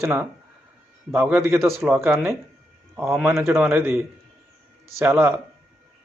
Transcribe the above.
భగవద్గీత శ్లోకాన్ని అవమానించడం అనేది చాలా.